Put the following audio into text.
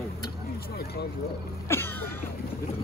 What are you trying to conjure up?